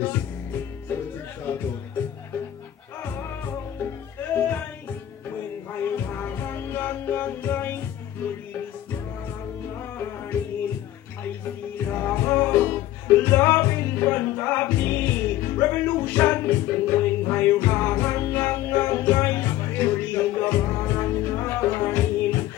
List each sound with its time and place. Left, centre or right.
0.0 s music: left
3.0 s music: left
4.3 s music: left
5.7 s music: left
9.9 s music: left
11.8 s music: left